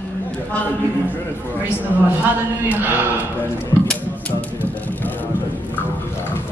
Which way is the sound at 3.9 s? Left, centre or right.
Centre.